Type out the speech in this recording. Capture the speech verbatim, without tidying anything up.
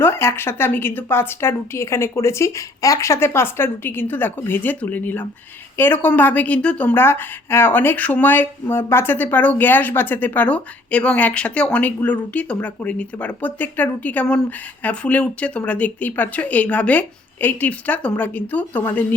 একসাথে আমি কিন্তু পাঁচটা রুটি এখানে করেছি, একসাথে পাঁচটা রুটি কিন্তু দেখো ভেজে তুলে নিলাম। এরকমভাবে কিন্তু তোমরা অনেক সময় বাঁচাতে পারো, গ্যাস বাঁচাতে পারো এবং একসাথে অনেকগুলো রুটি তোমরা করে নিতে পারো। প্রত্যেকটা রুটি কেমন ফুলে উঠছে তোমরা দেখতেই পাচ্ছ। এইভাবে এই টিপসটা তোমরা কিন্তু তোমাদের।